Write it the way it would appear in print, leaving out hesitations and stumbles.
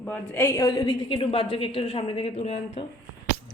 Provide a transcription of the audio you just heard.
এই ওদিক থেকে একটু বার্থডে কেকটা একটু সামনে থেকে তুলে আনতো।